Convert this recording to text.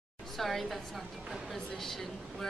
Sorry, that's not the preposition. Where